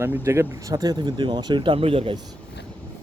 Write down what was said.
আমি জ্যাকেট সাথে সাথে কিনতে আমার শরীর ঠান্ডা হয়ে যায় গাইস।